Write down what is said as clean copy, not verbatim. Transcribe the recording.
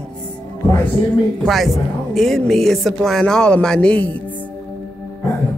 Christ in me. Christ in me is supplying all of my needs. I am